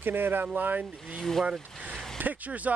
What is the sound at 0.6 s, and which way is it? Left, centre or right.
Speech, right.